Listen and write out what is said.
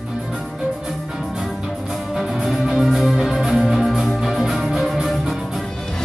(no speech)